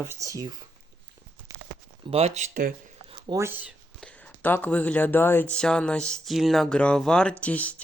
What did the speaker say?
Гравців. Бачите, ось так виглядає ця настільна гра. Вартість.